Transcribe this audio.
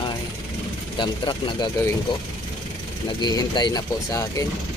Dump truck na gagawin ko. Naghihintay na po sa akin.